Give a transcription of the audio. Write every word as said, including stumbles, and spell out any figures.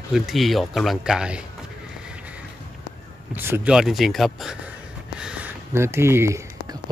พื้นที่ออกกำลังกาย สุดยอดจริงๆครับ เนื้อที่